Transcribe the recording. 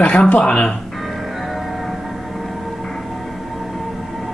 La campana!